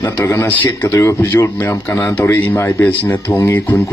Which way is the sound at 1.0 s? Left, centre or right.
Left.